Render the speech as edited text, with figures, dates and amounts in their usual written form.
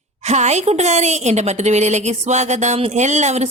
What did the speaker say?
Hi കൂട്ടുകാരെ, എന്റെ മറ്റൊരു വീഡിയോയിലേക്ക് സ്വാഗതം. എല്ലാവരും